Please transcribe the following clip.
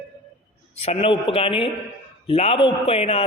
సన్న ఉప్పు కానీ లాభ ఉప్పు అయినా.